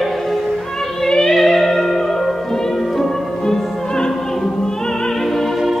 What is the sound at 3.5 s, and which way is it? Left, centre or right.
Opera, centre.